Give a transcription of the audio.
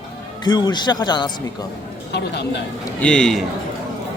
교육을 시작하지 않았습니까? 바로 다음날. 예.